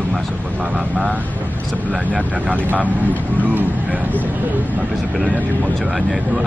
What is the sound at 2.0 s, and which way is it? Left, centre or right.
Speech, right.